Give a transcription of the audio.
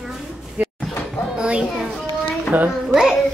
Huh? Look.